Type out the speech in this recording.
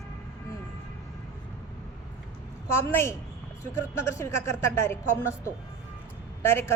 Form नाही, स्वीकृत नगरसेविका करतात डायरेक्ट, फॉर्म नसतो डायरेक्ट.